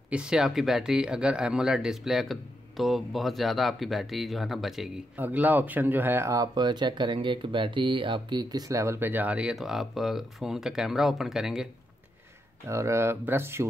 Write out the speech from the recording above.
इससे आपकी बैटरी अगर एमोलेड डिस्प्ले है तो बहुत ज़्यादा आपकी बैटरी जो है ना बचेगी। अगला ऑप्शन जो है आप चेक करेंगे कि बैटरी आपकी किस लेवल पे जा रही है, तो आप फ़ोन का कैमरा ओपन करेंगे और ब्रश शूट।